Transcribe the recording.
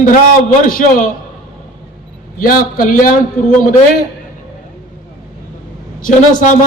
15 वर्ष या कल्याण पूर्वमध्ये जनसामान्य.